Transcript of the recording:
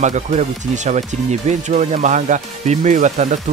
Kubera gukinisha abakinnyi benshi b'abanyamahanga bemewe batandatu.